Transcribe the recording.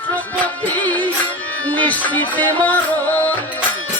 রাষ্ট্রপতি নিশ্চিত মরণ।